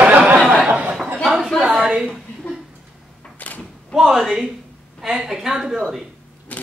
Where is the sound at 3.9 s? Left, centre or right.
Centre.